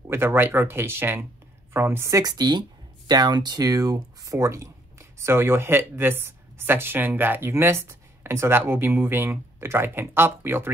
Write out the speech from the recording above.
with a right rotation from 60 down to 40. So you'll hit this section that you've missed, and so that will be moving the drive pin up. Wheel 3.